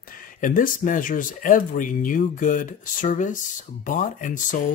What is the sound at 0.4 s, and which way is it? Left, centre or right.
Speech, left.